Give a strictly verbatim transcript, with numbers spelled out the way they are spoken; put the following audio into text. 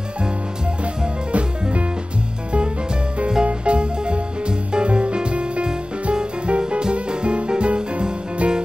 (no speech)